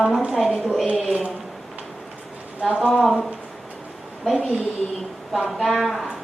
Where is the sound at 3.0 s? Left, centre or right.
Centre.